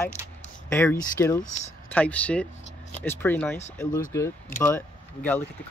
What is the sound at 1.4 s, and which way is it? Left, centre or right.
Speech, left.